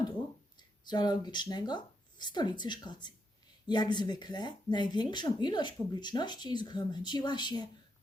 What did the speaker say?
Zoologicznego w stolicy Szkocji. Jak zwykle największą ilość publiczności zgromadziła się